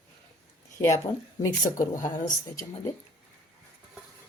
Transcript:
हे आपण मिक्स करू हा रस त्याच्यामध्ये.